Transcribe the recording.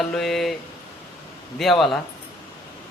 चाललोय देवाला.